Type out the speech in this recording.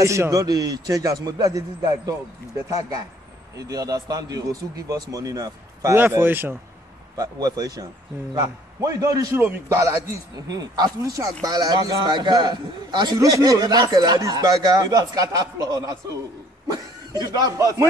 Say you don dey change am small. Be like say this guy don be better guy. He dey understand you. He go soon give us money now. Where for Asian? Where for Asian? Ah, when you don reach Uromi gba like this, as you reach am gba like this, my guy. As you reach Uromi market like this, gbaga. You don scatter floor na so. You don burst.